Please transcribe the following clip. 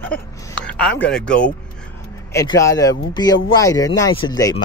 I'm going to go and try to be a writer and isolate myself.